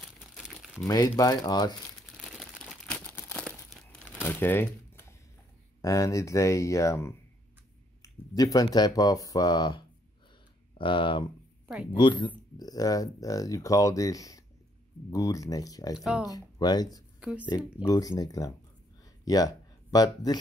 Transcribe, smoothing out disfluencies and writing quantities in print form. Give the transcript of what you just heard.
Made by us, okay? And it's a different type of good, you call this gooseneck, I think, right? Gooseneck, the gooseneck lamp. Yeah, but this